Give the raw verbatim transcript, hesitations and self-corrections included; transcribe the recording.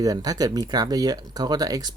ดือน ถ้าเกิดมีกราฟเยอะๆเขาก็จะ